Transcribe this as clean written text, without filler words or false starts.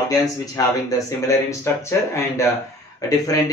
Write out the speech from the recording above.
Organs which having the similar in structure and different.